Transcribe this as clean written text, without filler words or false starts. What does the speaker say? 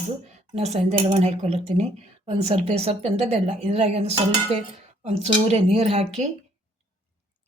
ನಾ ಸಂದೆ ಲವಣ ಹಾಕ್ಕೊಳತ್ತೀನಿ. ಒಂದು ಸ್ವಲ್ಪ ಸ್ವಲ್ಪ ಅಂದ ಬೆಲ್ಲ. ಇದ್ರಾಗ ಒಂದು ಸ್ವಲ್ಪ ಒಂಚೂರೇ ನೀರು ಹಾಕಿ.